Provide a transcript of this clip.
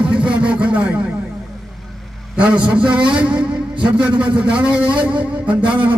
પીપળા ન ખંડાય. તારો શબ્દ હોય, શબ્દની માથે દાણો હોય અને દાણાના.